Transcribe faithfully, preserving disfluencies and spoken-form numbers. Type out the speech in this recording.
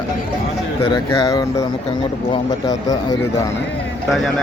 തിരക്കായതുകൊണ്ട് നമുക്ക് അങ്ങോട്ട് പോകാൻ പറ്റാത്ത ഒരിതാണ്. ഞാൻ.